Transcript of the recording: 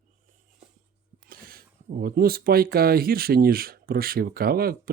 От. Ну, спайка гірше, ніж прошивка, але